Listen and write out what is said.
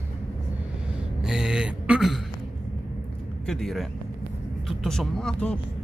E che dire, tutto sommato.